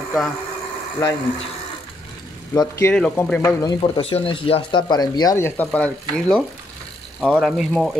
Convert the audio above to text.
Marca Lineage. Lo adquiere, lo compra en Babylon Importaciones, ya está para enviar, ya está para adquirirlo. Ahora mismo.